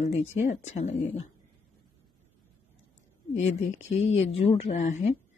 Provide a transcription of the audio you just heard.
दीजिए, अच्छा लगेगा। ये देखिए ये जुड़ रहा है।